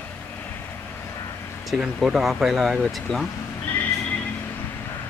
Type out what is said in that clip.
Chicken போட்டு of ஆயிலாக வேக வச்சுக்கலாம்.